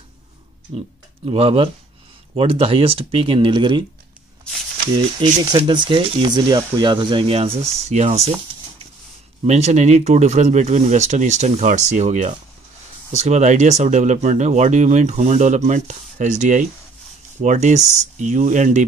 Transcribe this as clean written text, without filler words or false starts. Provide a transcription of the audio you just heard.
Bhabhar. What is the highest peak in Nilgiri? ये एक एक सेंटेंस के इजीली आपको याद हो जाएंगे आंसर्स यहाँ से। Mention any two difference between western eastern Ghats, ये हो गया। उसके बाद ideas of development में what do you mean human development HDI, what is UNDP।